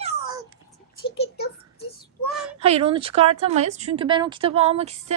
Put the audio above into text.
Take it off this one. Hayır, onu çıkartamayız. Çünkü ben o kitabı almak istemiyorum.